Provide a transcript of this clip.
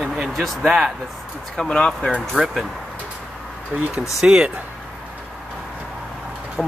And just that, it's coming off there and dripping. So you can see it. Oh